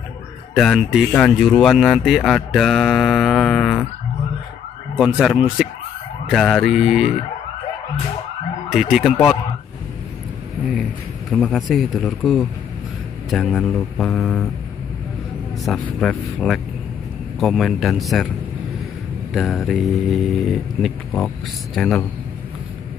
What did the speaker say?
Dan di Kanjuruhan nanti ada konser musik dari Didi Kempot. Terima kasih dulurku. Jangan lupa subscribe, like, komen, dan share dari Nick Vlogs channel.